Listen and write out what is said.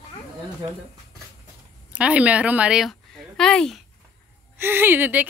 Ya no sé dónde. Ay, me agarró mareo. Ay. Ay, sentí que